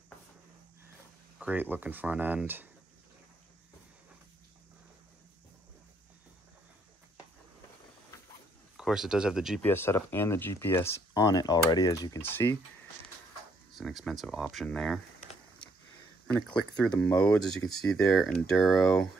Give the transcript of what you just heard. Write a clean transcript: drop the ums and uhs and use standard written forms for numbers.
Great looking front end. Of course, it does have the GPS setup and the GPS on it already, as you can see. It's an expensive option there. I'm gonna click through the modes, as you can see there, Enduro,